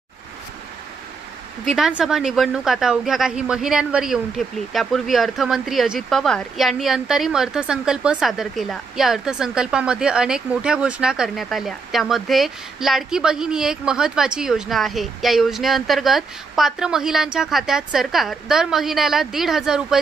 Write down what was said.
विधानसभा निवडणूक आता अवघ्या काही महिन्यांवर येऊन ठेपली. त्यापूर्वी अर्थमंत्री अजित पवार यांनी अंतरिम अर्थसंकल्प सादर केला. या अर्थसंकल्पामध्ये अनेक मोठ्या घोषणा करण्यात आल्या. त्यामध्ये लाडकी बहीण ही एक महत्त्वाची योजना आहे. या योजनेअंतर्गत पात्र महिलांच्या खात्यात सरकार दर महिन्याला 1,500 रुपये.